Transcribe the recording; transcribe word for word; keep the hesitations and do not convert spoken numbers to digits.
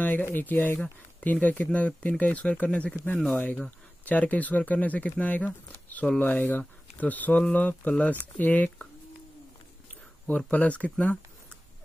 आएगा, एक ही आएगा। तीन का कितना, तीन का स्क्वायर करने से कितना नौ आएगा। चार का स्क्वायर करने से कितना आएगा, सोलह आएगा। तो सोलह प्लस एक और प्लस कितना।